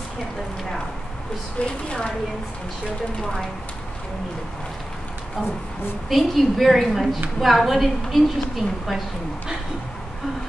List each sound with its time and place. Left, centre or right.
1.9 s speech: centre
6.0 s a woman's voice: centre